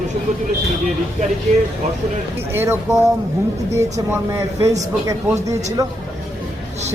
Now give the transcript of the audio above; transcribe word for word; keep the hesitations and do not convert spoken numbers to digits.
প্রসঙ্গ তুলেছিল যে রিটকারীকে ধর্ষণের এরকম হুমকি দিয়েছে মর্মে ফেসবুকে পোস্ট দিয়েছিল।